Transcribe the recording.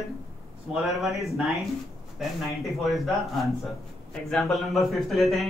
Smaller one is 9, then 94 is the answer. Example number 5 लेते हैं।